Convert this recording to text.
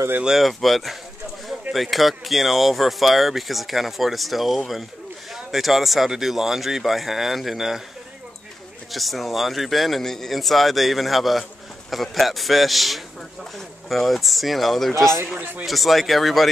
Where they live, but they cook, you know, over a fire because they can't afford a stove, and they taught us how to do laundry by hand in a, like just in a laundry bin, and inside they even have a pet fish. So it's, you know, they're just like everybody.